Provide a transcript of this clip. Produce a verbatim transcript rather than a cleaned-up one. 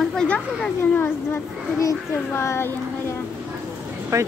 Пойдем сюда с двадцать третьего января?